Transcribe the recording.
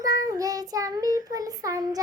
Geçen bir polis amca.